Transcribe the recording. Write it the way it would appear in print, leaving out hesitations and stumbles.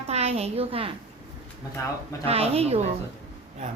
ถ่ายให้อยู่ค่ะ เมื่อเช้า ถ่ายให้อยู่ ลงไลฟ์สด